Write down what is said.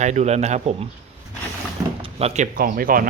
ช้ดูแล้วนะครับผม เราเก็บกล่องไว้ก่อนนะ